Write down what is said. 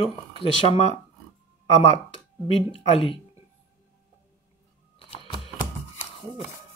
Que se llama Ahmad bin Ali.